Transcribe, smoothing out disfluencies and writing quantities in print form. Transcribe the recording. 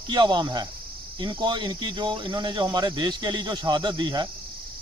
की आवाम है, इनको इनकी जो इन्होंने जो हमारे देश के लिए जो शहादत दी है।